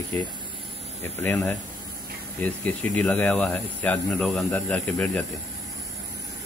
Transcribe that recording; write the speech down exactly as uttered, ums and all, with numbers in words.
देखिए ये प्लेन है, ये इसके सीढ़ी लगाया हुआ है, इससे आदमी लोग अंदर जाके बैठ जाते हैं।